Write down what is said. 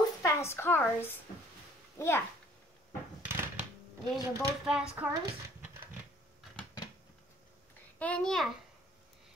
Fast cars. Yeah. These are both fast cars. And yeah.